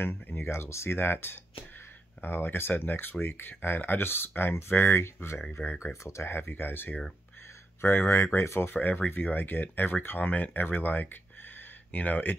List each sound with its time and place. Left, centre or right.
0.0 s speech: left
0.5 s speech: left
8.7 s speech: left